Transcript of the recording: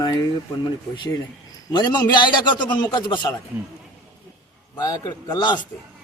नाही, पण म्हणे पैसे नाही. म्हणजे मग मी आयडिया करतो, पण मुकाच बसा लागेल. बायाकडे कला असते.